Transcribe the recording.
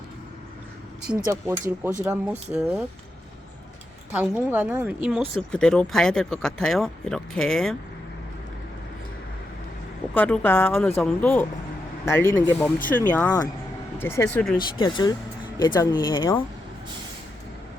진짜 꼬질꼬질한 모습. 당분간은 이 모습 그대로 봐야 될 것 같아요. 이렇게 꽃가루가 어느 정도 날리는 게 멈추면 이제 세수를 시켜줄 예정이에요.